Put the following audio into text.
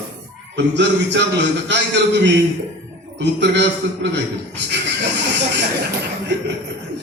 पण जर विचारलं तर काय केलं तुम्ही, तर उत्तर काय असतं? कुठं काय केलं?